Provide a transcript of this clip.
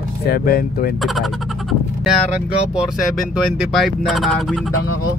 725. Binayaran ko for 725 na nawindang ako.